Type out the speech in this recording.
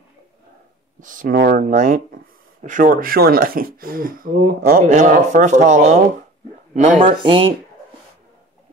Snore Knight. Shore Knight. Ooh, Oh, and our first holo. Number 8.